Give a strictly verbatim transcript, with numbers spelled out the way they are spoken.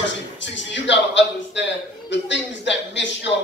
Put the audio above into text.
See, see, see, you gotta understand the things that miss your